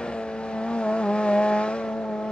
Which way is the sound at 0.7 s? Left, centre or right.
Left.